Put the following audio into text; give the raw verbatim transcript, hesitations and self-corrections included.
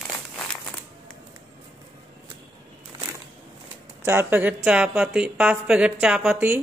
চার প্যাকেট চা পাতি, পাঁচ প্যাকেট চা পাতি।